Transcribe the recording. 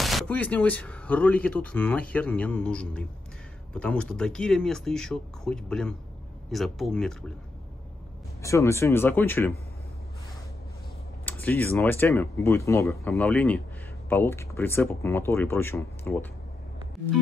Как выяснилось, ролики тут нахер не нужны. Потому что до киля места еще хоть, блин, не знаю, полметра, блин. Все, на сегодня закончили. Следите за новостями, будет много обновлений по лодке, по прицепу, по мотору и прочему. Вот.